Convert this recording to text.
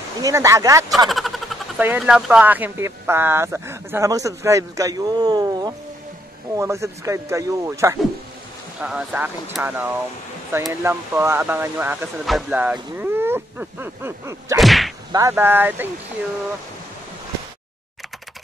Ingay ng dagat! So, yun lang po ang aking pipas. Sana mag-subscribe kayo. Oo, mag-subscribe kayo. Char! Sa aking channel. So, yun lang po. Abangan nyo ang aking sunod na vlog. Bye-bye! Thank you!